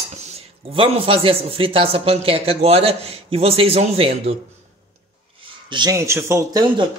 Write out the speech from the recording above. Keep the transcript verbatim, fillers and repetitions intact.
Vamos fazer, fritar essa panqueca agora e vocês vão vendo. Gente, voltando